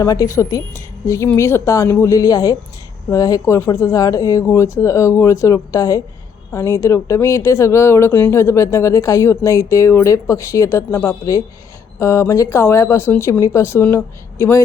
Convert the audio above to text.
Tips होती जी की मी स्वतः अनुभवलेली आहे. बघा, हे कोरफडचं झाड, हे घोळचं रोपटं आहे आणि इथे रोपटं मी इथे सगळं एवढं क्लीन ठेवायचा प्रयत्न करते, काही होत नाही. इथे एवढे पक्षी येतात ना, बापरे. म्हणजे कावळ्यापासून, चिमणीपासून इव्हन.